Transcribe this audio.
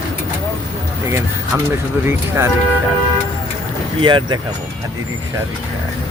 দেখেন সামনে শুধু রিক্সা রিক্সা, কি আর দেখাবো, খালি রিক্সা রিক্সা।